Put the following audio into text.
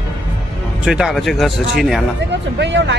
最大的这棵17年了。这个准备要来。